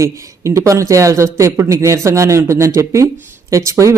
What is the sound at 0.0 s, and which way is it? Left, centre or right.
Speech, right.